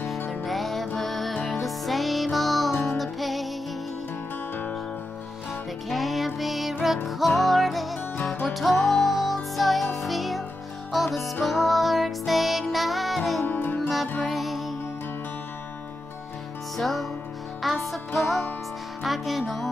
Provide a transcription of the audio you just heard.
They're never the same on the page. They can't be recorded or told, so you'll feel all the sparks they ignite in my brain. So I suppose I can